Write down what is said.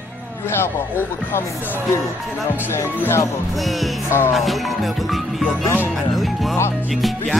You have an overcoming spirit, you know what I'm saying? You have a I know you never leave me alone. I know you won't. You keep your